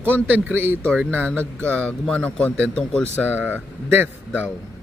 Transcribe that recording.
Content creator na gumawa ng content tungkol sa death daw.